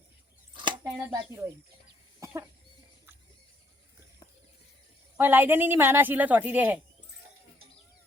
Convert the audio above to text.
ત્રણ જ બાકી રહી. ઓય લાઈ દે ની માના શીલા ચોટી દે હે.